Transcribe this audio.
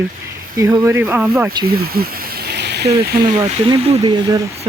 І говорив, а, бачу його. Телефонувати не буду я зараз.